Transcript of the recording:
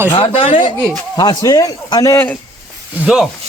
હા તાણે હાસવીન અને જો.